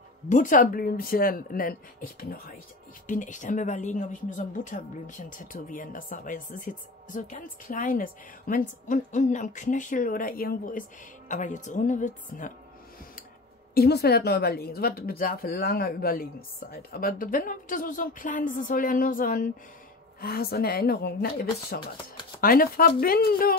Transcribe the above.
Butterblümchen nennen. Ich bin echt am Überlegen, ob ich mir so ein Butterblümchen tätowieren lasse. Aber es ist jetzt so ganz kleines. Und wenn es unten am Knöchel oder irgendwo ist. Aber jetzt ohne Witz, ne? Ich muss mir das noch überlegen. Sowas bedarf langer Überlegenszeit. Aber wenn das nur so ein kleines ist, soll ja nur so eine Erinnerung. Na, ihr wisst schon was. Eine Verbindung.